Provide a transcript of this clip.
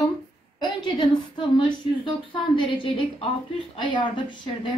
Önceden ısıtılmış 190 derecelik alt üst ayarda pişirdim.